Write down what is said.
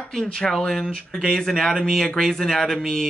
Acting challenge, Grey's Anatomy, a Grey's Anatomy.